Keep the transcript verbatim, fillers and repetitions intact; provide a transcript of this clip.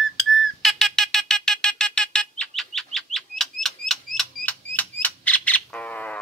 (no speech)